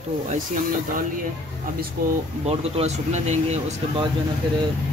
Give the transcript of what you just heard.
तो आईसी हमने उतार ली है। अब इसको बोर्ड को थोड़ा सूखने देंगे, उसके बाद जो है ना फिर।